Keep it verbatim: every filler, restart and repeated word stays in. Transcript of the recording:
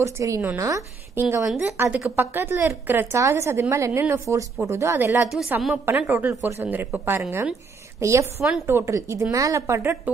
தெரியணும்னா நீங்கள் வந்து அதுக்கு பக்கத்தில் இருக்கிற சார்ஜஸ் அது மேலே என்னென்ன ஃபோர்ஸ் போடுதோ அது எல்லாத்தையும் சம் அப் பண்ணால் டோட்டல் ஃபோர்ஸ் வந்துடும். இப்போ பாருங்க, F one total இது மேலே படுற.